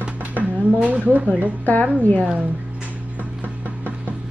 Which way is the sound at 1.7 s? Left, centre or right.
Left.